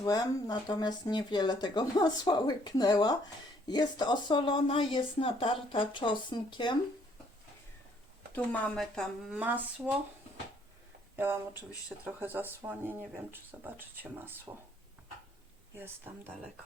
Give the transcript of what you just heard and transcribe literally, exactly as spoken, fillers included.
Natomiast niewiele tego masła łyknęła. Jest osolona, jest natarta czosnkiem. Tu mamy tam masło. Ja Wam oczywiście trochę zasłonię, nie wiem, czy zobaczycie masło. Jest tam daleko.